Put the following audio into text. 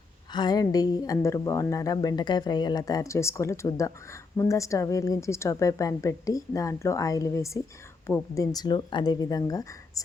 Hi అండి, అందరూ బాగున్నారా? బెండకాయ ఫ్రై ఎలా తయారు చేసుకోవాలో చూద్దాం. ముందు స్టవ్ వెలిగించి స్టవ్ పై ప్యాన్ పెట్టి దాంట్లో ఆయిల్ వేసి పోపు దినుసులు, అదేవిధంగా.